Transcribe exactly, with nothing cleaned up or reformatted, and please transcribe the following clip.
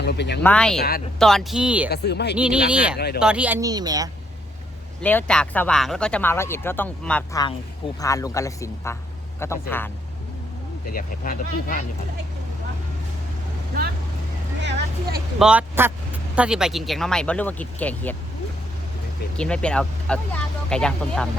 เราเป็นหยัง ไม่ตอนที่ กระสือไม่ให้ นี่นี่นี่ กินร้านอะไรดอก ตอนที่อันนี้แหมแล้วจากสว่างแล้วก็จะมาร้อยเอ็ดก็ต้องมาทางภูพานลงกาฬสินธุ์ปะก็ต้องผ่าน แต่อยากให้ผ่านแต่ผู้ผ่านอยู่ครับ บอสถ้าถ้าสิไปกินแกงหน่อไม้บอสหรือว่ากินแกงเห็ด ไม่เป็น กินไม่เป็นเอาเอาไก่ย่างส้มตำ.